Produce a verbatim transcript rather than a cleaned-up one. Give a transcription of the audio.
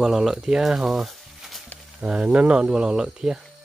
Lò lợ thia họ nó nọ đùa lò lợ thia.